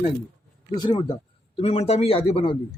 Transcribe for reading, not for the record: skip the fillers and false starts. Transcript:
नाही. दुसरी मुद्दा, तुम्ही म्हणता मी यादी बनवली.